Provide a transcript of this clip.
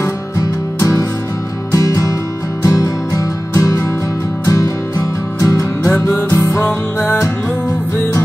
Remember from that movie.